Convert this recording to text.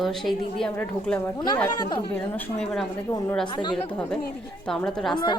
সেই দিক দিয়ে আমরা ঢুকলাম আর কি। আর কিন্তু বেরোনোর সময় এবার আমাদেরকে অন্য রাস্তায় বেরোতে হবে। তো আমরা তো রাস্তা।